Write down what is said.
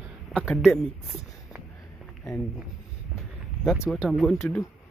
Academics, and that's what I'm going to do.